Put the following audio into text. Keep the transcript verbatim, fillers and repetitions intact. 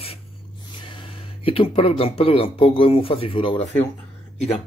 Este es un plato tampoco, tampoco es muy fácil su elaboración y tampoco.